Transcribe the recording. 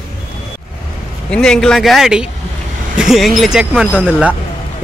ಇನ್ನು ಎಂಗ್ಲ ಗಾಡಿ ಎಂಗ್ಲಿ ಚೆಕ್ ಮಾಡ್ತಂದಿಲ್ಲ.